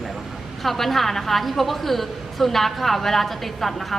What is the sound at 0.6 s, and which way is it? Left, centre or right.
A woman's voice, centre.